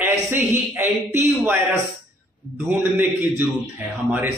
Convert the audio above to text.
ऐसे ही एंटीवायरस ढूंढने की जरूरत है हमारे।